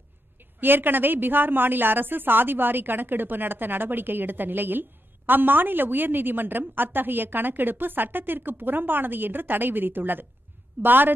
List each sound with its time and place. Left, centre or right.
0.6 s a woman's voice: right